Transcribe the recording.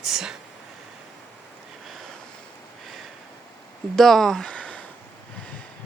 Да.